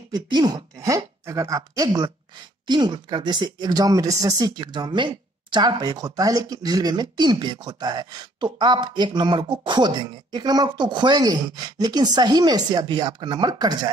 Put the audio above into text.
पे 3 होते हैं। अगर आप एक गलत 3 गलत कर, जैसे एग्जाम में एसएससी के एग्जाम में 4 पे 1 होता है, लेकिन रेलवे में 3 पे 1 होता है, तो आप एक नंबर को खो देंगे। एक नंबर को तो खोएंगे ही, लेकिन सही में से अभी आपका नंबर कट जाएगा।